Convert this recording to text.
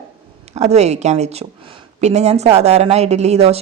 അത് വേവിക്കാൻ വെച്ചു. പിന്നെ ഞാൻ സാധാരണ ഇഡ്ഡലി ദോശ.